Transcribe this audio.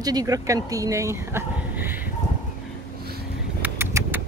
Di croccantine.